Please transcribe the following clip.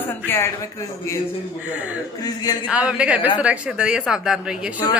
के ऐड में Chris Gayle. आप अपने घर पे सुरक्षित रहिए, सावधान रहिए। शुभ।